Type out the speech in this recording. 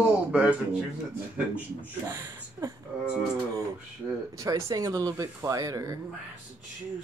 Massachusetts. Recreational shots. Oh shit. Try saying a little bit quieter. Massachusetts.